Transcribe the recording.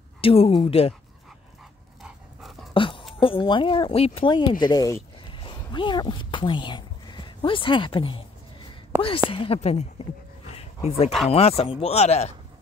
Dude. Why aren't we playing today? Why aren't we playing? What's happening? What is happening? He's like, I want some water.